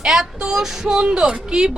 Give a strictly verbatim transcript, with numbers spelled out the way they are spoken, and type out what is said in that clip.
এত সুন্দর কি।